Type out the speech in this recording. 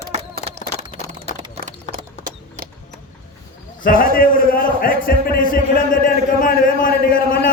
సహదేవుడు గారు X MPTC గుడందడ్డి and command Vemareddy గారు.